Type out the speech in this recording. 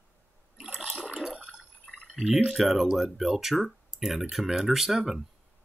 You've got a Leadbelcher and a Commander 7.